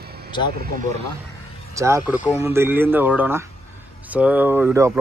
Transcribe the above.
ಚಹಾ ಕುಡ್ಕೊಂಬರೋಣ. ಚಹಾ ಕುಡ್ಕೊಂಬಂದು ಇಲ್ಲಿಂದ ಹೊರಡೋಣ. So video upload.